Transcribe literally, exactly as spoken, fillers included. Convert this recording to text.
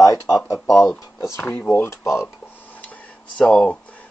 Light up a bulb, a three volt bulb. So.